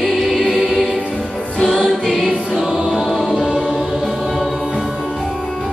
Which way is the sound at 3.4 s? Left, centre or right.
Centre.